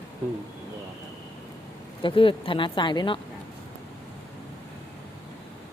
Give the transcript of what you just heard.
อืม บ่ครับ ก็คือถนัดซ้ายเลยเนาะ ครับ